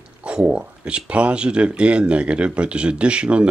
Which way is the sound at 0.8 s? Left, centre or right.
Right.